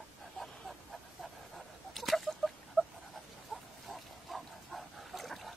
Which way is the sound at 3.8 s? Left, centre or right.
Centre.